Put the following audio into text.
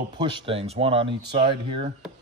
Push things, one on each side here.